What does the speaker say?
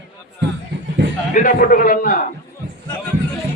ಕ್ರೀಡಾಪಟುಗಳನ್ನ.